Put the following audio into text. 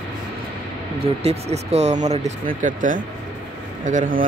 जो टिप्स इसको हमारा डिस्कनेक्ट करता है। अगर हमारा।